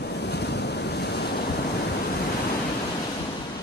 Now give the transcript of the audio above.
(no speech)